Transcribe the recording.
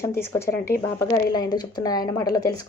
తీసుకొచ్చారంటే బాబాగారు ఇలా ఎందుకు చెప్తున్నారు ఆయన మాటలో తెలుసు.